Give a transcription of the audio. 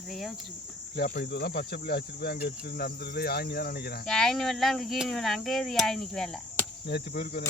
நிறைய வச்சிருக்கு. இல்லை, அப்போ இதுதான் பச்சை பிள்ளை அழைச்சிட்டு போய் அங்கே எடுத்து நடந்துட்டு யாயினி தான் நினைக்கிறேன். யாயினி வரல, அங்கே கீழி வரல, அங்கே எது யாயினிக்கு வேலை? நேற்று போயிருக்கோம்.